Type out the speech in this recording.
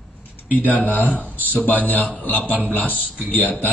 Pidana sebanyak 18 kegiatan.